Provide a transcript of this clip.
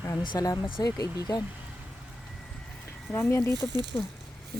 Maraming salamat sa iyo, kaibigan. Marami yan dito, people.